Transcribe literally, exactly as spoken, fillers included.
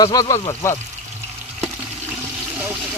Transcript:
बस बस बस बस बस.